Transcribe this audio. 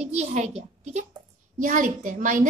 कि ये है क्या, ठीक है। यहाँ लिखते हैं।